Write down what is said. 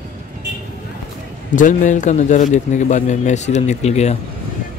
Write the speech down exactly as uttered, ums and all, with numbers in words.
जल महल का नज़ारा देखने के बाद में मैं सीधा निकल गया।